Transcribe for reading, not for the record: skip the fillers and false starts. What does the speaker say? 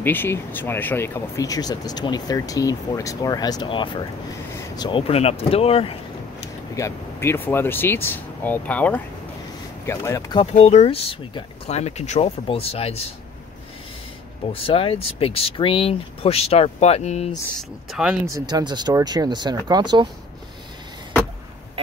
Mitsubishi. Just want to show you a couple features that this 2013 Ford Explorer has to offer. So opening up the door, we got beautiful leather seats, all power. We got light up cup holders. We got climate control for both sides. Both sides, big screen, push start buttons, tons and tons of storage here in the center console.